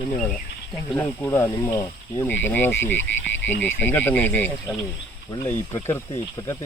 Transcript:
ಧನ್ಯವಾದ. ನಿಮಗೂ ಕೂಡ ನಿಮ್ಮ ಏನು ಬನವಾಸಿ ಒಂದು ಸಂಘಟನೆ ಇದೆ, ಅದು ಒಳ್ಳೆ ಈ ಪ್ರಕೃತಿ.